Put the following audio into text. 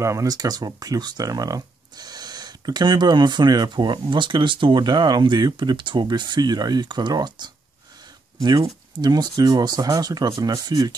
Där, men det ska alltså vara plus däremellan. Då kan vi börja med att fundera på vad ska det stå där om det upphöjt till 2 blir 4y kvadrat? Jo, det måste ju vara så här såklart, att den här.